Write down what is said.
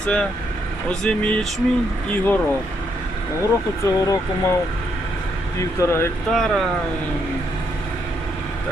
Це озимий ячмінь і горох. Гороху цього року мав 1,5 гектара.